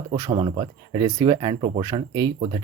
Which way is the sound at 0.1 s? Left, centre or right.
Centre.